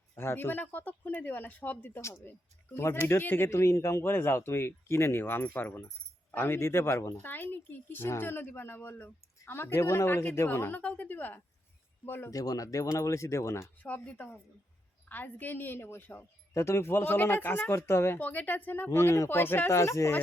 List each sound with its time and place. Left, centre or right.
0.2 s speech: left
2.7 s a man's voice: left
12.3 s a man's voice: left
13.8 s speech: centre
18.2 s speech: left
18.9 s a man's voice: left